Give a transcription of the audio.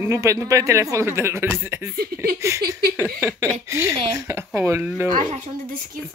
Nu pe telefon îl terorizezi. Pe tine. Aoleu. Așa, și unde deschid?